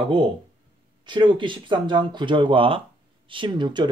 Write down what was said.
라고 출애굽기 13장 9절과 16절에.